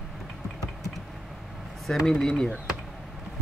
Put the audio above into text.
Semi-linear.